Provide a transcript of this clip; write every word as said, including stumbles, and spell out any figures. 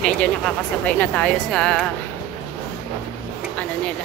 Medyo nakakasabay na tayo sa ano nila.